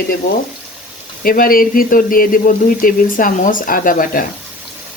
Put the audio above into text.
দেব। এবার এর ভিতর দিয়ে দেব 2 টেবিল চামচ আদা বাটা।